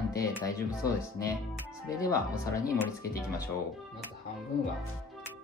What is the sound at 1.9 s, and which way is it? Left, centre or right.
Speech, centre.